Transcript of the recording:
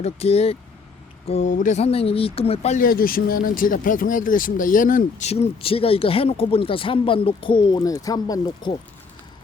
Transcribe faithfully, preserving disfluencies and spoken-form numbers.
이렇게 그 우리 선생님이 입금을 빨리 해주시면은 제가 배송해 드리겠습니다. 얘는 지금 제가 이거 해놓고 보니까 삼 번 놓고, 네, 삼 번 놓고.